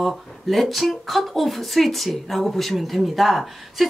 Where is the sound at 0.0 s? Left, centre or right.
Centre.